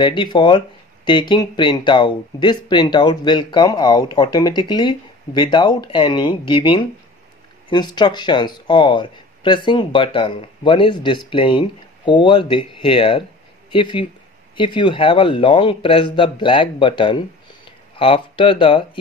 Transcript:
Ready for taking printout. This printout will come out automatically without any giving instructions or pressing button. One is displaying over the here. If you have a long press the black button, after the